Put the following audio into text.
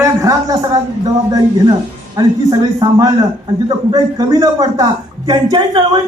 घरातला सगळा जबाबदारी घेणं आणि ती सगळी सांभाळणं आणि तिथं कुठेही कमी न पडता त्यांच्याही चळवळीत.